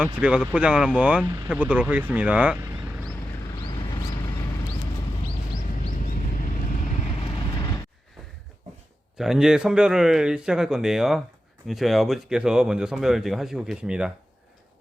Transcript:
집에 가서 포장을 한번 해보도록 하겠습니다. 자, 이제 선별을 시작할 건데요. 저희 아버지께서 먼저 선별을 지금 하시고 계십니다.